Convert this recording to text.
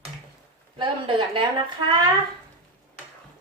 เริ่มเดือดแล้วนะคะ